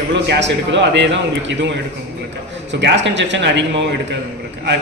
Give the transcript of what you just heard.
எவ்வளோ கேஸ் எடுக்குதோ அதே தான் உங்களுக்கு இதுவும் எடுக்கும் உங்களுக்கு. So case consumption அதிகமாகவும் எடுக்காது உங்களுக்கு.